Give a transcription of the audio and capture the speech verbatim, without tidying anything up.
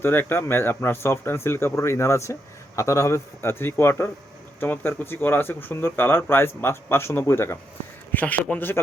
ভিতরে একটা আপনার soft and silk কাপড়ের ইনার আছে, হাতাটা হবে থ্রি কোয়ার্টার, চমৎকার কুচি করা আছে, খুব সুন্দর কালার, প্রাইস পাঁচশো নব্বই টাকা। সাতশো পঞ্চাশ।